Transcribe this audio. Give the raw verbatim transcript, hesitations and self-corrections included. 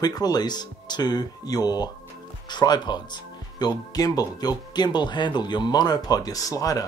Quick release to your tripods, your gimbal, your gimbal handle, your monopod, your slider.